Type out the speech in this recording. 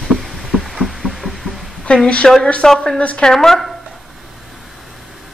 Can you show yourself in this camera?